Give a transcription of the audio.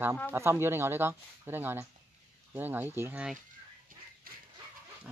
Phong, Phong vô đây ngồi đây con, vô đây ngồi nè, vô đây ngồi với chị hai.